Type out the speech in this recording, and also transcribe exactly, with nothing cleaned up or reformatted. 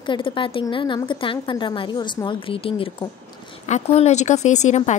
அடுத்து பார்த்தீங்கன்னா நமக்கு thank பண்ணுற மாதிரி ஒரு ஸ்மால் க்ரீட்டிங் இருக்கும். Aqualogica face serum.